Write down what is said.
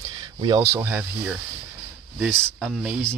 We also have here this amazing